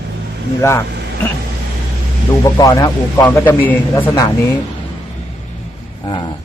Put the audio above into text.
นี่ราก ดูอุปกรณ์นะครับอุปกรณ์ก็จะมีลักษณะนี้